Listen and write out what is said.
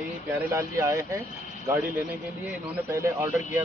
प्यारे लाल जी आए हैं गाड़ी लेने के लिए। इन्होंने पहले ऑर्डर किया।